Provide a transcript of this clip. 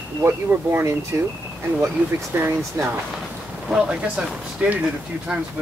What you were born into and what you've experienced now. Well, I guess I've stated it a few times, but